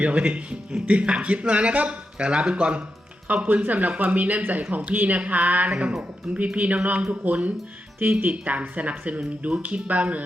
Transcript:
พี่น้องเอ้ยที่หาคลิปมานะครับแต่ลาไปก่อน ขอบคุณสำหรับความมีน้ำใจของพี่นะคะ และก็ขอบคุณพี่ๆน้องๆทุกคนที่ติดตามสนับสนุนดูคลิปบ้าวเหนือ